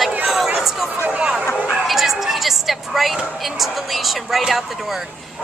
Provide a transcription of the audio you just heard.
Like, oh, let's go for a walk. He just stepped right into the leash and right out the door.